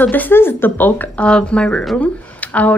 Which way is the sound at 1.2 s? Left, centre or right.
Centre.